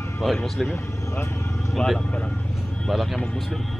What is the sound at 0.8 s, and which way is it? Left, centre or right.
Vehicle, left.